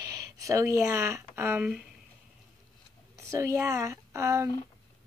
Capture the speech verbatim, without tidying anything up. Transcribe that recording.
So yeah, um, so yeah, um,